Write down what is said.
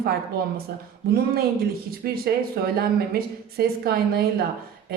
Farklı olması. Bununla ilgili hiçbir şey söylenmemiş. Ses kaynağıyla.